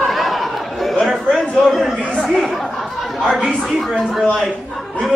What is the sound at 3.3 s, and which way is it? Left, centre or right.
Speech, centre.